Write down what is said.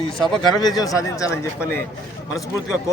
ఈ సభ ఘన విజయం సాధించాలని చెప్పని మనస్ఫూర్తిగా.